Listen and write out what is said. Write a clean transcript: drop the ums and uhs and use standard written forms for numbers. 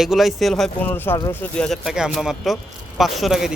এগুলাই সেল হয় 1500, 1800, 2000 টাকা, আমরা মাত্র 500 টাকায়।